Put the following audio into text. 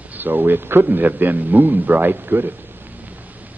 So it couldn't have been Moonbright, could it?